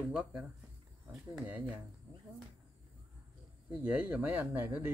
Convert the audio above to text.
Trung Quốc vậy đó, chứ nhẹ nhàng không có. Chứ dễ giờ mấy anh này nó đi.